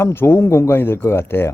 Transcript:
참 좋은 공간이 될 것 같아요.